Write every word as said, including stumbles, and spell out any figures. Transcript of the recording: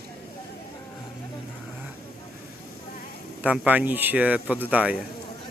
Tam pani się poddaje.